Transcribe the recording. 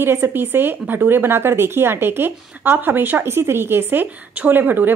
Recipe से भटूरे बनाकर देखिए आटे के, आप हमेशा इसी तरीके से छोले भटूरे।